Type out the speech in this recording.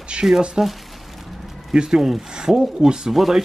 Ce e asta? Este un Focus, văd aici.